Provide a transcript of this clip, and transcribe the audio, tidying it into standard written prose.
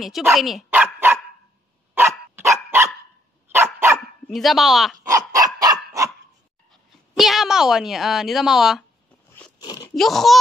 你就不给你。你在骂我啊？你还骂我你啊？你在骂我？哟呵。